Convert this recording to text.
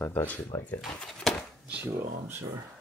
I thought she'd like it. She will, I'm sure.